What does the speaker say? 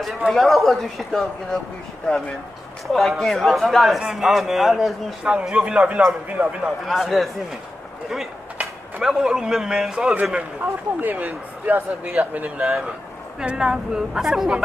Nèg la poko di chita, ou gentan kouri chita, men. Sa gen, men chita, alèz, monchè. Yo, vin la, vin la, men, vin la, vin la, vin isi. Alèz, men. Wi. Men bon, ou menm, men, sa w vle menm, men. Ah, ou konnen, men, sitiyasyon peyi a ap mennen m la, men. Bèl la vre. Pase m.